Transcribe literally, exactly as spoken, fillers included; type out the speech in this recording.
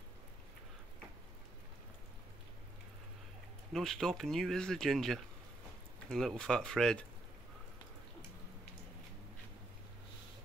No stopping you, is there, Ginger? And little Fat Fred.